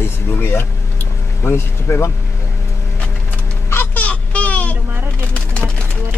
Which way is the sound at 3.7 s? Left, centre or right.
Left.